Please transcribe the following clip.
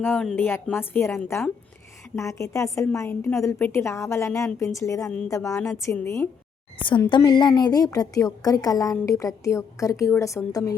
ఉంది అట్మాస్ఫియర్ అంతా. నాకైతే అసలు మా ఇంటిని వదిలిపెట్టి రావాలనే అనిపించలేదు, అంత బాగా నచ్చింది. సొంతం ఇల్లు అనేది ప్రతి ఒక్కరి కల అండి. ప్రతి ఒక్కరికి కూడా సొంతం ఇల్లు.